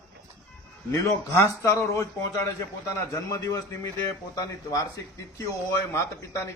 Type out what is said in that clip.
લીલો ઘાસચારો રોજ પહોંચાડે છે. પોતાના જન્મદિવસ નિમિત્તે, પોતાની વાર્ષિક તિથિઓ હોય, માતા પિતાની.